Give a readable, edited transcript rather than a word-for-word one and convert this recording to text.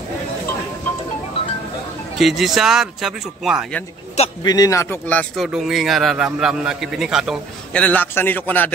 Kg 1 450. Ian tak bini na·tok last-o dongengara ramram nake bini ka·tong. Ian lak 1-ni jokona.